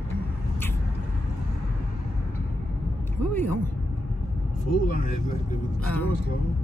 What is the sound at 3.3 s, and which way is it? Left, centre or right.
Speech, centre.